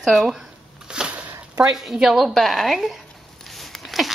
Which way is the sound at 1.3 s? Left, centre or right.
Right.